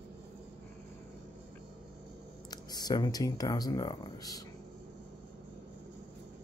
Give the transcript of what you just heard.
$17,000.